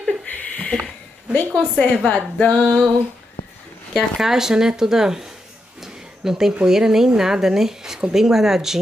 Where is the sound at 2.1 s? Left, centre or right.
Centre.